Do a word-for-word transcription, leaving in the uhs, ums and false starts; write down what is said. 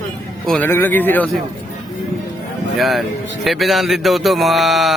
Oh, nalaglag yung si Joseph. Yan. seven hundred daw to, mga.